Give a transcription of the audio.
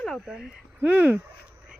लावतात.